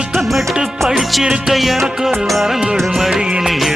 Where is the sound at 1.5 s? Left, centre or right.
Centre.